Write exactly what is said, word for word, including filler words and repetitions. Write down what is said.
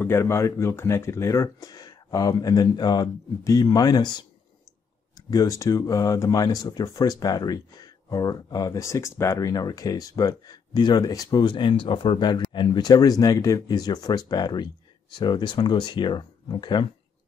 Forget about it, we'll connect it later. Um, and then uh, B minus goes to uh, the minus of your first battery, or uh, the sixth battery in our case. But these are the exposed ends of our battery, and whichever is negative is your first battery. So this one goes here, okay.